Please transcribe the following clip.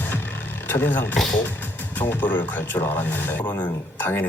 첫인상 보고 천국도를 갈 줄 알았는데 프로는 당연히.